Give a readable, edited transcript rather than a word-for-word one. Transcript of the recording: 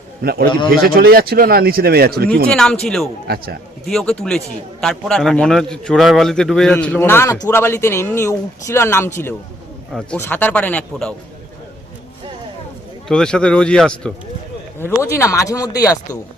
না, ওরা কি ভেসে চলে যাচ্ছিল না নিচে নেমে যাচ্ছিল, কি নিচে মনে? নামছিল। আচ্ছা। দিয়ে ওকে তুলেছি, তারপর আর মানে মনে হচ্ছে চোরাই বালিতে ডুবে যাচ্ছিল মনে না না, হচ্ছে? চোরাবালিতে না, এমনি ও উঠছিল আর নামছিল। ও সাঁতার পারে না এক ফোঁটাও। তোদের সাথে রোজই আসতো? রোজই না, মাঝে মধ্যেই আসতো।